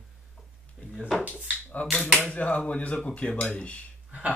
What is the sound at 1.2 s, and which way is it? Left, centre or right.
Speech, right.